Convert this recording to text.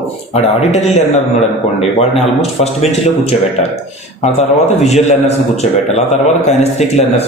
వాడు auditory learner ఉన్నాడు అనుకోండి, వాడిని ఆల్మోస్ట్ ఫస్ట్ బెంచ్లో కూర్చోబెట్టాలి. ఆ తర్వాత విజువల్ లెర్నర్స్ని కూర్చోబెట్టాలి, ఆ తర్వాత కైనెస్థెటిక్ లెర్నర్స్.